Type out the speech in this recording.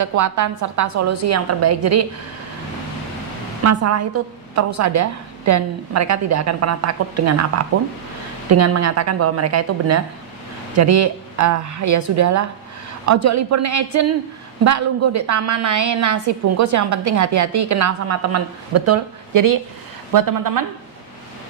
Kekuatan serta solusi yang terbaik. Jadi masalah itu terus ada dan mereka tidak akan pernah takut dengan apapun, dengan mengatakan bahwa mereka itu benar. Jadi ya sudahlah. Ojo libur nih agent, Mbak, lungguh di taman naik nasi bungkus, yang penting hati-hati kenal sama teman. Betul. Jadi buat teman-teman.